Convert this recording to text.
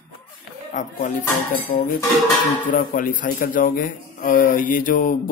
आप क्वालिफाई कर पाओगे, पूरा क्वालिफाई कर जाओगे। और ये जो।